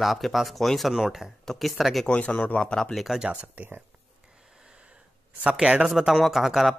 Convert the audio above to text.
आपके पास कॉइन्स और नोट है तो किस तरह के कॉइन्स और नोट वहाँ पर आप लेकर जा सकते हैं। सबके एड्रेस बताऊंगा कहाँ पर आप।